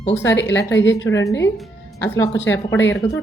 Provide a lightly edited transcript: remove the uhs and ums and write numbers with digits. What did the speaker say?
ఒకసారి ఇలా ట్రై చేసి చూడండి, అసలు ఒక్క చేప కూడా ఎరగదు.